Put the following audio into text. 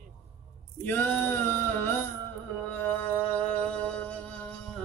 يا.